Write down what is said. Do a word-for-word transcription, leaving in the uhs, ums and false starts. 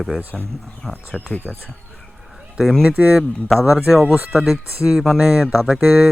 পেয়েছেন, আচ্ছা ঠিক আছে। তো এমনিতে দাদার যে অবস্থা দেখছি, মানে দাদাকে।